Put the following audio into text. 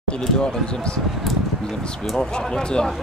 اللي دور الجبس، الجبس بيروح شغلته.